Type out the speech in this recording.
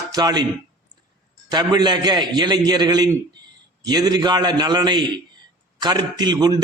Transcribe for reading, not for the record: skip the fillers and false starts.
ஸ்டாலின் தமிழக இளைஞர்களின் எதிர்கால நலனை கருத்தில் கொண்டு.